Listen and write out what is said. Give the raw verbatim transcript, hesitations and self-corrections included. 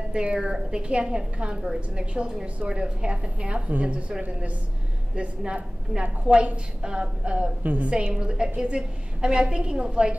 They're, they can't have converts, and their children are sort of half and half, Mm-hmm. and so sort of in this, this not, not quite uh, uh, Mm-hmm. the same. Is it? I mean, I'm thinking of like.